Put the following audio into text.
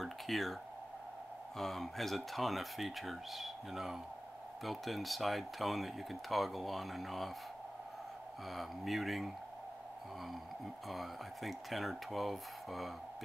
Keyer has a ton of features, you know, built-in sidetone that you can toggle on and off, muting, I think 10 or 12